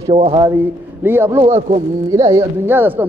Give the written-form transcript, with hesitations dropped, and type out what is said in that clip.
Ahaaday liyabluwakum, Ilaahay adduunyadaas.